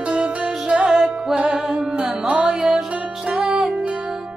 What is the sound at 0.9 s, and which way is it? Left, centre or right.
Music, centre.